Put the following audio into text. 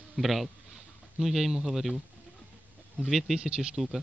Брал. Ну, я ему говорю, 2000 штука.